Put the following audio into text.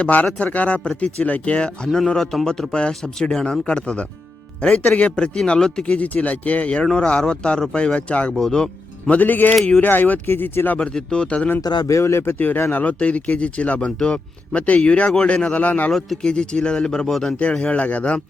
ಭಾರತ ಸರ್ಕಾರ ಪ್ರತಿ ಚೀಲಕ್ಕೆ 1190 ರೂಪಾಯಿ ಸಬ್ಸಿಡಿ ಹಣವನ್ನು ಕಟ್ತದೆ. ರೈತರಿಗೆ ಪ್ರತಿ 40 ಕೆಜಿ ಚೀಲಕ್ಕೆ 266 ರೂಪಾಯಿ ವೆಚ್ಚ ಆಗ್ಬೋದು. ಮೊದಲಿಗೆ ಯೂರಿಯಾ 50 ಕೆಜಿ ಚೀಲ ಬರ್ತಿತ್ತು. ತದನಂತರ ಬೇವು ಲೇಪಿತ ಯೂರಿಯಾ 45 ಕೆಜಿ ಚೀಲ ಬಂತು. ಮತ್ತು ಯೂರಿಯಾ ಗೋಲ್ಡ್ ಏನದಲ್ಲ, 40 ಕೆಜಿ ಚೀಲದಲ್ಲಿ ಬರ್ಬೋದು ಅಂತೇಳಿ ಹೇಳಲಾಗ್ಯದ.